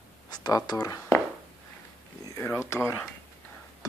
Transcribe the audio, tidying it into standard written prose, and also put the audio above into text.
Stator i rotor.